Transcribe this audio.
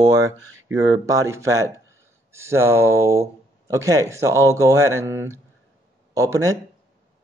Your body fat. So I'll go ahead and open it.